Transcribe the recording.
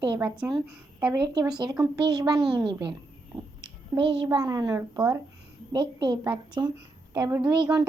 দেখতেই পাচ্ছেন। তারপরে দেখতে পাচ্ছেন এরকম পেস্ট বানিয়ে নেবেন। পেস্ট বানানোর পর দেখতেই পাচ্ছেন, তারপর 2 ঘন্টা।